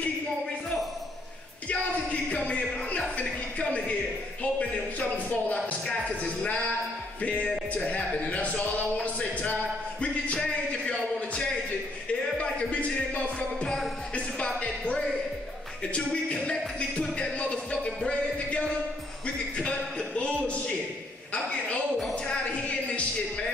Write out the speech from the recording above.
Keep on results. Y'all can keep coming here, but I'm not finna keep coming here hoping that something fall out the sky, because it's not been to happen. And that's all I want to say, Ty. We can change if y'all want to change it. Everybody can reach in their motherfucking pocket. It's about that bread. Until we collectively put that motherfucking bread together, we can cut the bullshit. I'm getting old. I'm tired of hearing this shit, man.